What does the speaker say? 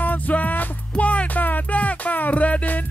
Ram. White man, black man, red in.